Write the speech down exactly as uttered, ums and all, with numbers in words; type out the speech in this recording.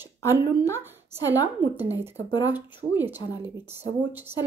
አሉና። ሰላም ውድና የተከበራችሁ የቻናል ቤተሰቦች።